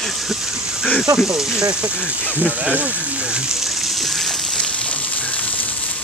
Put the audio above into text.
Oh, man. Now that feels good.